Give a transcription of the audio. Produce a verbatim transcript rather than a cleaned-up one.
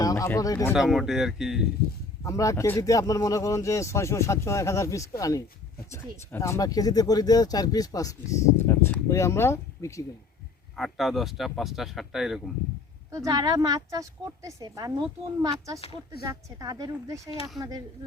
আপনাদের এটা মোটামুটি আর কি। আমরা কেজিতে আপনার মনে করেন যে ছয়শো সাতশো এক হাজার পিস আনি। আচ্ছা আচ্ছা। আমরা কেজিতে করি যে চার পিস পাঁচ পিস আচ্ছা করে আমরা বিক্রি করি। আটটা দশটা পাঁচটা সাতটা এরকম। তো যারা মাছ চাষ করতেছে বা নতুন মাছ চাষ করতে যাচ্ছে তাদের উদ্দেশ্যে আপনাদের।